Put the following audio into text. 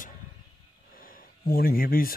Morning hippies.